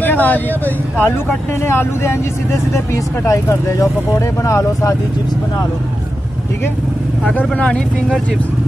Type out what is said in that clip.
हाँ जी, आलू कटने ने, आलू दे जी सीधे सीधे पीस कटाई करते जाओ, पकौड़े बना लो, सादी चिप्स बना लो, ठीक है। अगर बनानी फिंगर चिप्स।